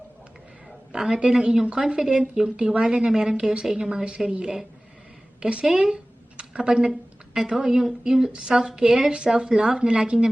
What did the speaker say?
Paangatin ang inyong confidence, yung tiwala na meron kayo sa inyong mga sarili. Kasi, kapag yung self-care, self-love na laging